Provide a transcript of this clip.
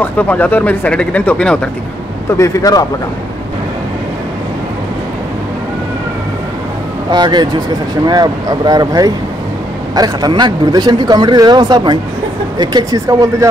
वक्त पे पहुंच जाते हो और मेरी सैटरडे के दिन टोपी नहीं उतरती, तो बेफिक्र हो आप लोग। आ गए जूस के सेक्शन में। अब अबरार भाई, अरे खतरनाक दूरदर्शन की कमेंट्री दे रहा हूँ साहब मैं, एक एक चीज़ का बोलते जा।